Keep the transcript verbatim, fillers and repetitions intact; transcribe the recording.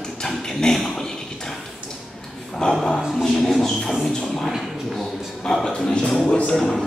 Tutamke neema kwenye hiki kitanda. Baba mwenye neema, mfalme wetu wa amani, Baba, tunaita uweza na.